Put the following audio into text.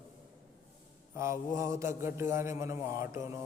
ఆ ఊహకు తగ్గట్టుగానే మనం ఆటోనో.